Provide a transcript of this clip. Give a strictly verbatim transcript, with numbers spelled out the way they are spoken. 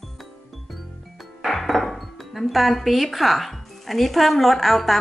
น้ำตาลปี๊บค่ะ อันนี้เพิ่มรสเอาตาม